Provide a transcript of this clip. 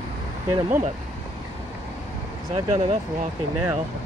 in a moment, because I've done enough walking now.